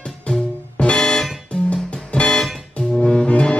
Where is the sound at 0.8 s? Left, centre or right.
Centre.